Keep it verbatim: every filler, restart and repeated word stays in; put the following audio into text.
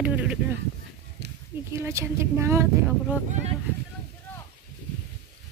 Aduh, aduh, aduh. Ih, gila cantik banget ya Allah.